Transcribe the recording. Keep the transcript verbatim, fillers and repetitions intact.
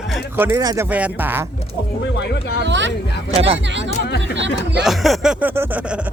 คนนี้น่าจะแฟนป๋า ไม่ไหวแล้วอาจารย์ ใช่ปะ ไหนเขาบอกเป็นเมียมึงแล้ว